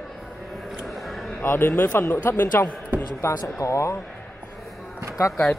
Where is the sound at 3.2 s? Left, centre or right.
Left.